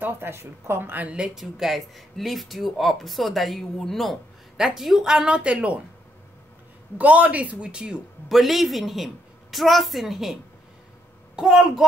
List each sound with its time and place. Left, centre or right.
0.0 s speech: right
0.9 s speech: centre
1.3 s a woman's voice: centre; by 5.8 s right
7.0 s speech: right
8.3 s speech: centre
11.3 s a woman's voice: centre